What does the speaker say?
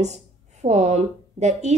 Form the